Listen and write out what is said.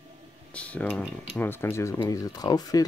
So, machen wir das Ganze hier so irgendwie so drauf.